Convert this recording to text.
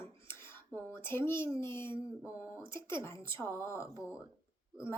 뭐 재미있는 뭐 책들 많죠. 뭐 음악.